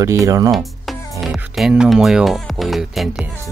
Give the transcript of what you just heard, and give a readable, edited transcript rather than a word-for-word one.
色の、付点の模様、こういう点々です。